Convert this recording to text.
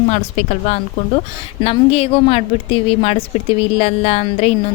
ಮಾಡಿಸ್ಬೇಕಲ್ವ ಅಂದ್ಕೊಂಡು ನಮಗೆ ಹೇಗೋ ಮಾಡಿಬಿಡ್ತೀವಿ, ಮಾಡಿಸ್ಬಿಡ್ತೀವಿ. ಇಲ್ಲಲ್ಲ ಅಂದರೆ ಇನ್ನೊಂದು.